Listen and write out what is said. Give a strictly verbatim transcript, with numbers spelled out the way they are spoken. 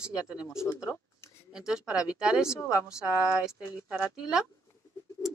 Y ya tenemos otro. Entonces, para evitar eso, vamos a esterilizar a Tila.